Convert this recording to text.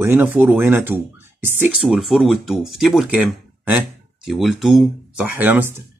وهنا 4 وهنا 2. ال 6 وال4 وال2 في table كام؟ ها، table 2، صح يا مستر.